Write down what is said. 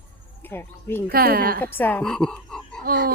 ค่ะ วิ่งก็คือ5 กับ 3 โอ้